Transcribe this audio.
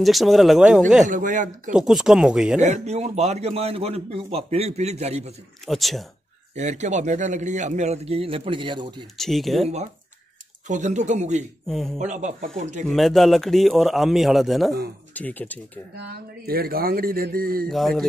Injection वगैरह लगवाए होंगे लगवाया तो कुछ कम हो गई है ना। भी और बाहर के मायने कोने पीली पीली जारी पसी। अच्छा। एर के बाद मैदा लकड़ी अम्मी हड़द की लेपन क्रिया दो तीन। ठीक है। सोजन तो कम हो गई और अब पक्को मैदा लकड़ी और आमी हड़द है ना। ठीक है ठीक है। गांगड़ी दे दी। गांगड़ी।